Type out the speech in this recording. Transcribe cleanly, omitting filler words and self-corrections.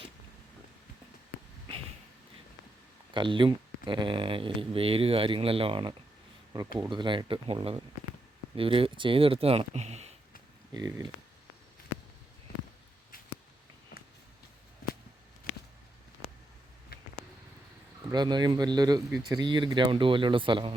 കല്ലും ഈ വേര് കാര്യങ്ങളെല്ലാമാണ് ഇവിടെ കൂടുതലായിട്ട് ഉള്ളത്. ഇവർ ചെയ്തെടുത്തതാണ് ഈ രീതിയിൽ. ഇവിടെ വന്നു കഴിയുമ്പോൾ വലിയൊരു ചെറിയൊരു ഗ്രൗണ്ട് പോലെയുള്ള സ്ഥലമാണ്.